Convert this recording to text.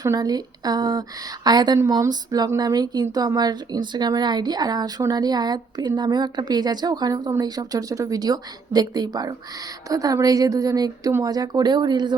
সোনালি আয়াত and moms blog নামেই কিন্তু আমার ইনস্টাগ্রামের আইডি, আর সোনালি আয়াত নামেও একটা পেজ আছে, ওখানেও তোমরা এইসব ছোটো ছোটো ভিডিও দেখতেই পারো। তো তারপরে এই যে দুজনে একটু মজা করেও রিলস।